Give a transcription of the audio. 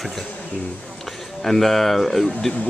Africa. And